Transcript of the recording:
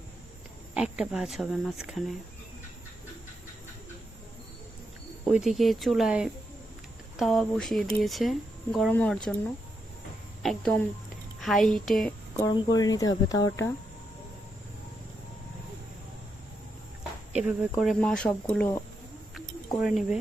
একটা ভাঁজ হবে মাঝখানে। ওইদিকে চুলায় তাওয়া বসিয়ে দিয়েছে গরম হওয়ার জন্য। একদম হাই হিটে গরম করে নিতে হবে তাওয়াটা। এভাবে করে মা সবগুলো করে নেবে।